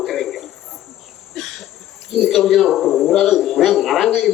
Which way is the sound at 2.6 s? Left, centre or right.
Centre.